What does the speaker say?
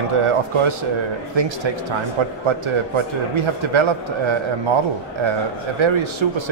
And of course, things take time, but we have developed a model, a very super.